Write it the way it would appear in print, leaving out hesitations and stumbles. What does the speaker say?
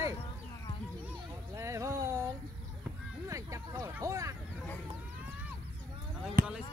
អត់លែផងមិនចាប់ខលហូរ។